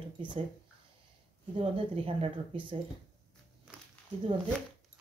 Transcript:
Rupees. இது வந்து 300 rupees. இது வந்து.